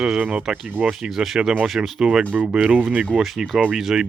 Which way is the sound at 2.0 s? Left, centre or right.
Centre.